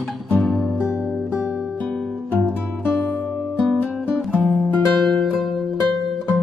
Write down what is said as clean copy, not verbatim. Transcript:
(no speech)